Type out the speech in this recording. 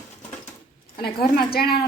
અને ઘરમાં ચણાનો.